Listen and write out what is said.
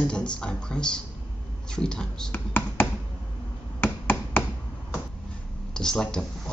Sentence, I press 3 times. To select a